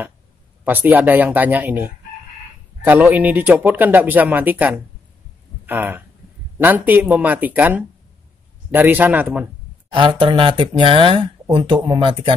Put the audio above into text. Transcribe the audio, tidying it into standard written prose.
Pasti ada yang tanya ini. Kalau ini dicopot kan tidak bisa mematikan. Nah, nanti mematikan dari sana teman. Alternatifnya untuk mematikan.